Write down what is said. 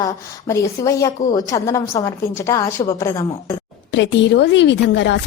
మరియు శివయ్యకు చందనం సమర్పించుట శుభప్రదము. ప్రతిరోజు ఈ విధంగా రాశి.